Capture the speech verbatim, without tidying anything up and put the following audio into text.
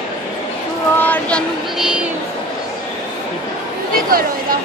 यार जानू, प्लीज भी करो एह्दा।